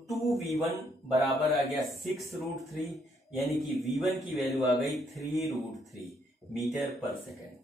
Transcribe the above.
2v1 बराबर आ गया 6√3, यानी कि v1 की वैल्यू आ गई 3√3 मीटर पर सेकेंड।